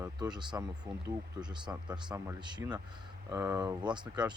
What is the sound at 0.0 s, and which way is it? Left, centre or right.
Speech, centre.